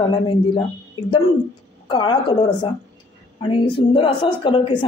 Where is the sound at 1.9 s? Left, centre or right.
Centre.